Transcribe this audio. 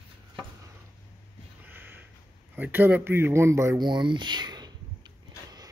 I cut up these 1x1s.